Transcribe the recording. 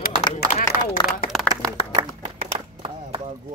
Aka wụba.